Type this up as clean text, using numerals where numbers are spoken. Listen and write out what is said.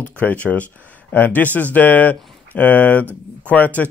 Creatures. And this is the quite a